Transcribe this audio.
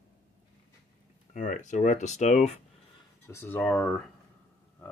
Alright, so we're at the stove. This is our